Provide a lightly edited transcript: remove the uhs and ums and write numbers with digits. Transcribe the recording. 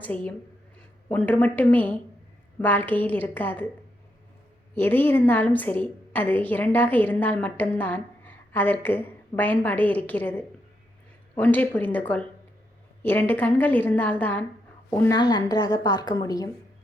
செய்யும். ஒன்று மட்டுமே வாழ்க்கையில் இருக்காது. எது இருந்தாலும் சரி, அது இரண்டாக இருந்தால் மட்டும்தான் அதற்கு பயன்பாடு இருக்கிறது. ஒன்றை புரிந்து கொள், இரண்டு கண்கள் இருந்தால்தான் உன்னால் நன்றாக பார்க்க முடியும்.